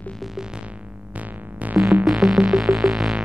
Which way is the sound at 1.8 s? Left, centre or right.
Centre.